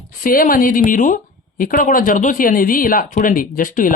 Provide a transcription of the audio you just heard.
Same అనేది మీరు ఇక్కడ కూడా జర్దోసి అనేది ఇలా చూడండి, జస్ట్ ఇలా.